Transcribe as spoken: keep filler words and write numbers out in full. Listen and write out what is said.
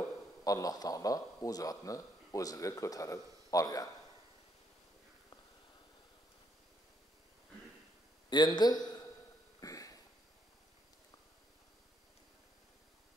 Alloh taolo u zotni o'ziga ko'tarib olgan. Endi.